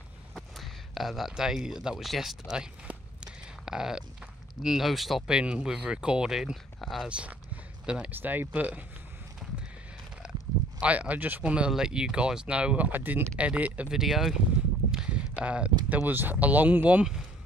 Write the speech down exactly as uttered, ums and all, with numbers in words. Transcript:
Uh, that day, that was yesterday. Uh, no stopping with recording as the next day, but I, I just wanna let you guys know I didn't edit a video. Uh, there was a long one.